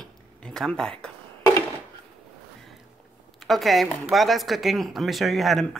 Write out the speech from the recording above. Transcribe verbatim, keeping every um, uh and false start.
And come back. Okay, while that's cooking, let me show you how to